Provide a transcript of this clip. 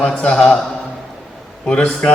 नावाचा हा पुरस्कार.